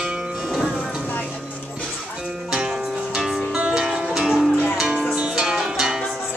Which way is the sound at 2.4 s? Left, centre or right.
Centre.